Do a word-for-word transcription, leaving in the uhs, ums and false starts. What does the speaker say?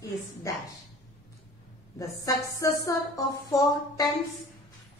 Is dash. The successor of four tens.